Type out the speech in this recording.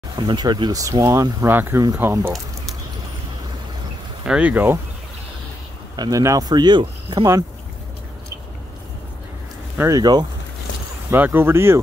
I'm gonna try to do the swan raccoon combo. There you go. And then now for you. Come on. There you go. Back over to you.